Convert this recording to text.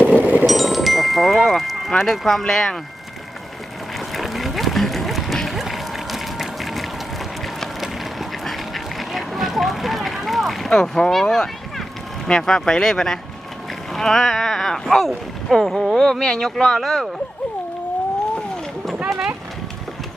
โอ้โห มาด้วยความแรง โอ้โห แม่ฟ้าไปเลยปะนะ ว้าวโอ้โห แม่ยกล้อเลย โอ้โห ได้ไหม